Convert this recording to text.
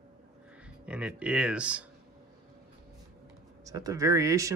And it is. Is that the variation?